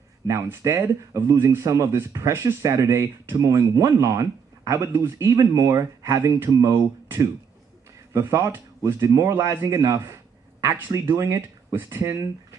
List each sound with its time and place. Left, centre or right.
0.3 s speech: right
8.1 s speech: right